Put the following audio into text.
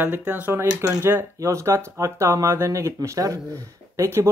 Geldikten sonra ilk önce Yozgat Akdağ Madeni'ne gitmişler. Evet. Peki.